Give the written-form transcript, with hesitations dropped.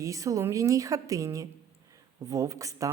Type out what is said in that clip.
Солом'яній хатині. Вовк став.